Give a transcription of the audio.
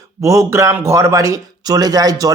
বহু গ্রাম ঘরবাড়ি চলে যায় জল।